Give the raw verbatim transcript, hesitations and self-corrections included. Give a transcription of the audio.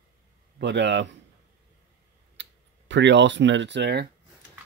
But uh, pretty awesome that it's there.